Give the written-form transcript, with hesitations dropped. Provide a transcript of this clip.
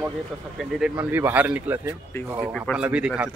हो गए तो सब कैंडिडेट मन भी बाहर निकलत हे। छुट्टी हो गई, पेपर आप मन ला भी दिखा।